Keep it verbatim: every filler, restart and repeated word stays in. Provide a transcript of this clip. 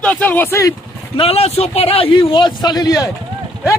असेल वसईत नालासोपारा ही वस झालेली आहे. एक.